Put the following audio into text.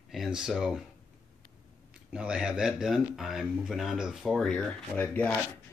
And so now that I have that done, I'm moving on to the floor here. What I've got